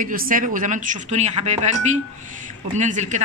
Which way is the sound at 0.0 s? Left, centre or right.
Right.